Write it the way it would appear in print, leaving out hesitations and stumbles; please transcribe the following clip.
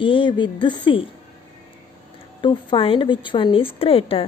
A with C to find which one is greater.